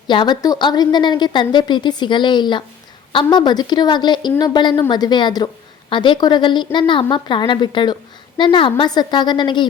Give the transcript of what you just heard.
ಯಾವತ್ತೂ ಅವರಿಂದ ನನಗೆ ತಂದೆ ಪ್ರೀತಿ ಸಿಗಲೇ ಇಲ್ಲ. ಅಮ್ಮ ಬದುಕಿರುವಾಗಲೇ ಇನ್ನೊಬ್ಬಳನ್ನು ಮದುವೆಯಾದರು. ಅದೇ ಕೊರಗಲ್ಲಿ ನನ್ನ ಅಮ್ಮ ಪ್ರಾಣ ಬಿಟ್ಟಳು. ನನ್ನ ಅಮ್ಮ ಸತ್ತಾಗ ನನಗೆ.